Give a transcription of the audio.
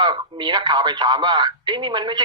มีนักข่าวไปถามว่าเอ้นี่มันไม่ใช่